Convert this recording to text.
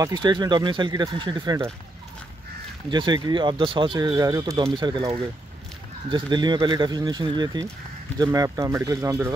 बाकी स्टेट्स में डोमिसाइल की डेफिनेशन डिफरेंट है। जैसे कि आप 10 साल से रह रहे हो तो डोमिसाइल कहलाओगे। जैसे दिल्ली में पहले डेफिनेशन ये थी, जब मैं अपना मेडिकल एग्जाम दे रहा था।